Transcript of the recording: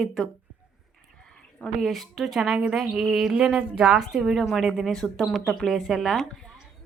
ಇತ್ತು. ನೋಡಿ ಎಷ್ಟು ಚೆನ್ನಾಗಿದೆ. ಇಲ್ಲೇ ಜಾಸ್ತಿ ವೀಡಿಯೋ ಮಾಡಿದ್ದೀನಿ ಸುತ್ತಮುತ್ತ ಪ್ಲೇಸ್ ಎಲ್ಲ.